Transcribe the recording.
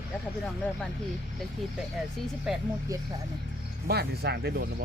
แล้วค่ะพี่น้องเด้อบ้านที่เลขที่48หมู่7ค่ะอันนี้ บ้านที่สร้างได้โดนหรือบ่?